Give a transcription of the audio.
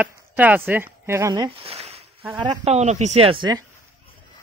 একটা আছে এখানে, আর আরেকটা অন্য পিছে আছে।